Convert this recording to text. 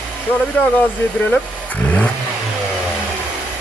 Şöyle bir daha gaz yedirelim.